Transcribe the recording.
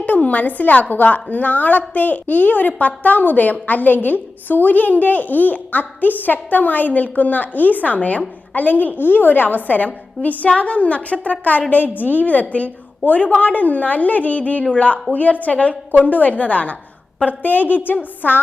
മനസ്സിലാക്കുക, നാളത്തെ ഈ ഒരു പത്താമുദയം അല്ലെങ്കിൽ സൂര്യന്റെ ഈ അതിശക്തമായി നിൽക്കുന്ന ഈ സമയം അല്ലെങ്കിൽ ഈ ഒരു അവസരം വിശാഖം നക്ഷത്രക്കാരുടെ ജീവിതത്തിൽ ഒരുപാട് നല്ല രീതിയിലുള്ള ഉയർച്ചകൾ കൊണ്ടുവരുന്നതാണ്. പ്രത്യേകിച്ചും.